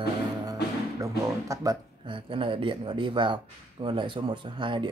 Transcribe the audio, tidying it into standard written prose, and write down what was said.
Đồng hồ tắt bật. Cái này điện nó đi vào, còn lại số 1 số 2 điện.